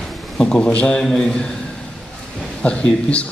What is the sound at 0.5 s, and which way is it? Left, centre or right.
Speech, left.